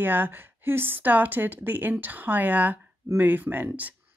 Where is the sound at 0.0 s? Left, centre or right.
Right.